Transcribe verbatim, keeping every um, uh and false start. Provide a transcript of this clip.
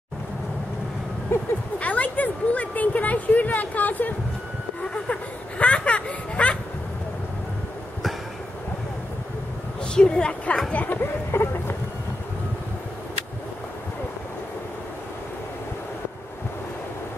I like this bullet thing. Can I shoot it at Katya? Shoot it at Katya.